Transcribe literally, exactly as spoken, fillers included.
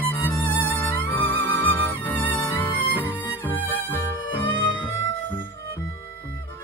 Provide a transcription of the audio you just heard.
(no speech)